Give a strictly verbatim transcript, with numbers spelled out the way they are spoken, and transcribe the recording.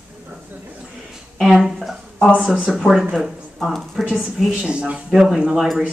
And also supported the uh, participation of building the library.